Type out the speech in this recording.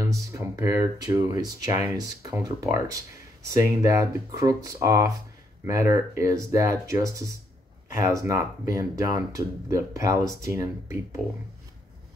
Compared to his Chinese counterparts, saying that the crux of matter is that justice has not been done to the Palestinian people.